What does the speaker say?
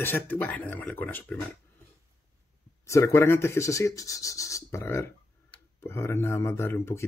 Bueno, démosle con eso primero. ¿Se recuerdan antes que se hacía? Para ver. Pues ahora es nada más darle un poquito.